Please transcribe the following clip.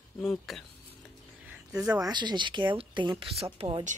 Nunca. Às vezes eu acho, gente, que é o tempo, só pode.